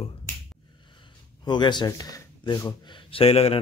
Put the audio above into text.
हो गया सेट, देखो सही लग रहा है।